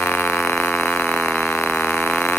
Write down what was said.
(no speech)